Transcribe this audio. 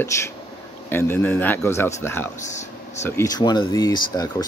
And then that goes out to the house. So each one of these, of course,